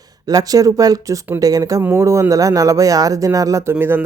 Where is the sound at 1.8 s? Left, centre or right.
Right.